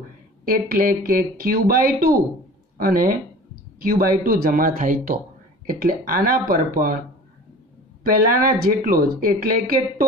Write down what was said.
એટલે કે ક્યુ by two અને ક્યુ બાય ટુ જમા થાય તો, એટલે આના પર પણ પહેલાંના જેટલો જ, એટલે કે.